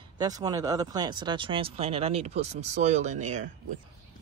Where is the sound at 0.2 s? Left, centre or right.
Centre.